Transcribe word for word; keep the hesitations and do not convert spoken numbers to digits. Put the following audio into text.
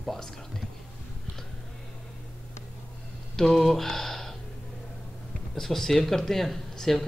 पास कर देंगे। तो इसको सेव करते हैं। सेव।